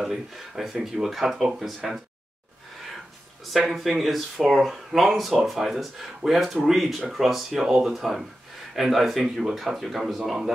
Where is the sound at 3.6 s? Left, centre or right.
Centre.